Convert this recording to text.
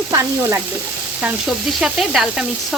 পানিও লাগবে, কারণ সবজির সাথে ডালটা মিক্স।